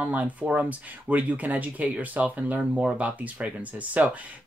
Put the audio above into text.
Online forums where you can educate yourself and learn more about these fragrances. So